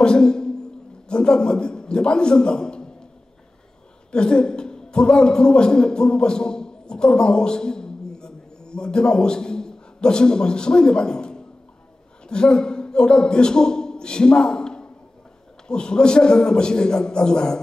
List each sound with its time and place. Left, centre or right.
0.0 s a man's voice: centre
4.1 s a man's voice: left